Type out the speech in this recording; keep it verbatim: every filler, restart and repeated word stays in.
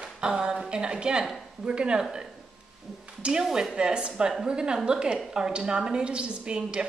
Um, and again, we're gonna deal with this, but we're gonna look at our denominators as being different.